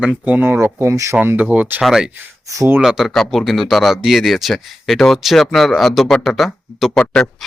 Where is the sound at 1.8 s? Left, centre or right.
Centre.